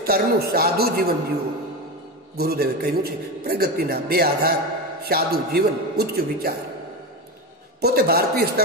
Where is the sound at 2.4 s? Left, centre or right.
Right.